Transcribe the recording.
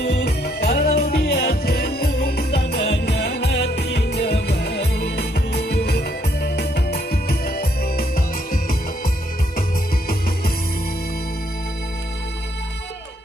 Kalau dia senyum tandanya hatinya mau.